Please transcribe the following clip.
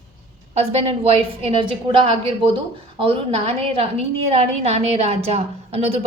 Husband and wife energy ಕೂಡ ಆಗಿರ್ಬೋದು. ಅವರು ನೀನೇ ರಾಣಿ ನಾನೇ ರಾಜ ಅನ್ನೋದ್ರ.